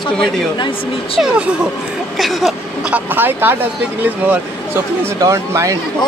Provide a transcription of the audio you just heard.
To meet you. Nice to meet you. I can't speak English more, so please don't mind.